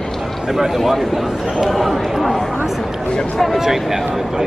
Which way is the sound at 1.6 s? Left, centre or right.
Centre.